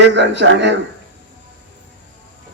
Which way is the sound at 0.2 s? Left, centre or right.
Right.